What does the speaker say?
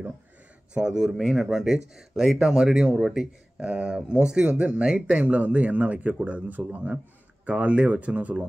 So அது ஒரு main advantage. லைட்டாக மறுபடியும் ஒரு வாட்டி மோஸ்ட்லி வந்து நைட் டைமில் வந்து எண்ணெய் வைக்கக்கூடாதுன்னு சொல்லுவாங்க, காலையிலே வச்சணும்னு சொல்லுவாங்க.